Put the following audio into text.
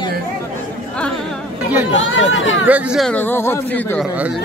Δεν ξέρω, εγώ έχω πιει τώρα.